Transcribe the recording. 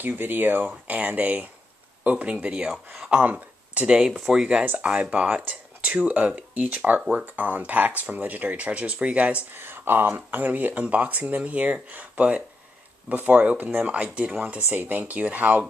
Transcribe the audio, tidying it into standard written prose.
You video and a opening video. Today, before you guys, I bought two of each artwork on packs from Legendary Treasures for you guys. I'm going to be unboxing them here, but before I open them, I did want to say thank you and how